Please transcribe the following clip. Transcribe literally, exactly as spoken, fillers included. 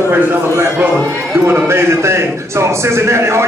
Another black brother doing amazing things. So Cincinnati, all